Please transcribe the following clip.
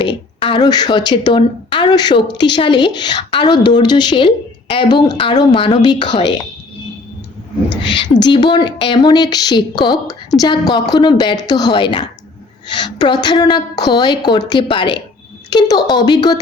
আরও সচেতন, আরও শক্তিশালী, আরও ধৈর্যশীল এবং আরও মানবিক হয়। জীবন এমন এক শিক্ষক যা কখনো ব্যর্থ হয় না। প্রতারণা ক্ষয় করতে পারে, কিন্তু অভিজ্ঞতা।